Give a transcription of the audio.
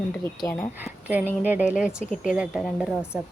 കൊണ്ടിരിക്കുകയാണ്. ട്രെയിനിങ്ങിന്റെ ഇടയിൽ വെച്ച് കിട്ടിയത് കേട്ടോ രണ്ട് റോസാപ്പൂ.